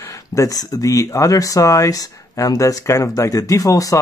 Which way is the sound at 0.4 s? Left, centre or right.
Left.